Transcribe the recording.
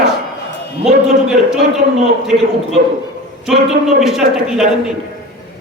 মধ্যযুগের চৈতন্য থেকে উদ্গত। চৈতন্য বিশ্বাসটা কি জানেননি?